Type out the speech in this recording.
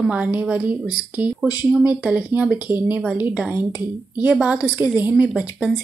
मारने वाली, उसकी खुशियों में तलखियां बिखेरने वाली डायन थी। ये बात उसके जहन में बचपन से।